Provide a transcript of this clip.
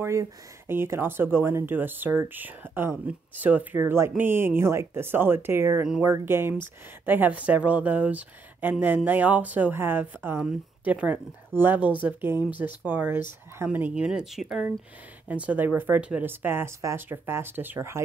For you. And you can also go in and do a search. So if you're like me and you like the solitaire and word games, they have several of those. And then they also have different levels of games as far as how many units you earn. And so they refer to it as fast, faster, fastest, or